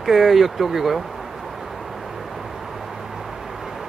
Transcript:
역 쪽이고요.